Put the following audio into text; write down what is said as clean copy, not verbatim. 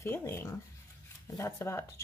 Feeling. And that's about to